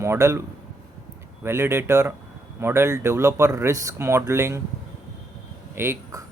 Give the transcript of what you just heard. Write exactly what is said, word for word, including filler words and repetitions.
Model validator, model developer, risk modelling एक.